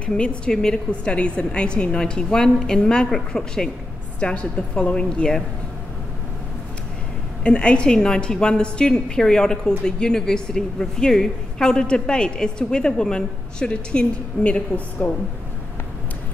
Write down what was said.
Commenced her medical studies in 1891 and Margaret Cruikshank started the following year. In 1891, the student periodical The University Review held a debate as to whether women should attend medical school.